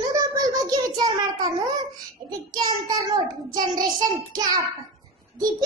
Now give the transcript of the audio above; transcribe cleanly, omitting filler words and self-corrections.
Double ಬಗ್ಗೆ ವಿಚಾರ ಮಾಡ್ತಾನ. ಇದಕ್ಕೆ ಅಂತಾರ ನೋಡ್ರಿ ಜನರೇಷನ್ ಗ್ಯಾಪ್. ದೀಪಿ.